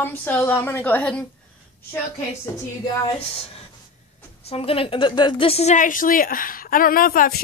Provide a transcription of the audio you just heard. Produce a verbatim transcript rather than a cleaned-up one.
So I'm gonna go ahead and showcase it to you guys. So I'm gonna, th th this is actually, I don't know if I've